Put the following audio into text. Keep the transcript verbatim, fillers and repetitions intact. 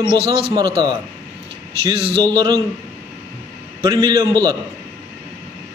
Болсаңыз, Марат аға, жүз долларың бір миллион болады.